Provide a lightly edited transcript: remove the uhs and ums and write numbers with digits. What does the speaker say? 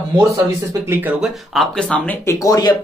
मोर services पे click करोगे, आपके सामने एक और ये।